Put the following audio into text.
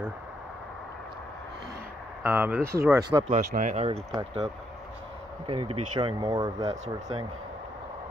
This is where I slept last night. I already packed up. I think I need to be showing more of that sort of thing.